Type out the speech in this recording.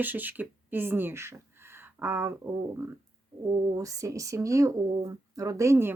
Трішечки пізніше. А у сім'ї, у родині.